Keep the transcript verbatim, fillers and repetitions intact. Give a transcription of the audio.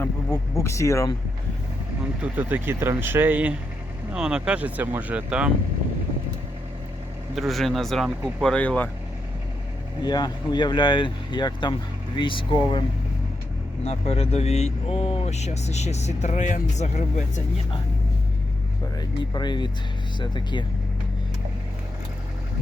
Бу- Буксиром. Вон тут отакі траншеї. Ну, воно кажеться, може, там дружина зранку порила. Я уявляю, як там військовим на передовій. О, зараз ще Сітроен загребеться. Ні. Передній привід все-таки.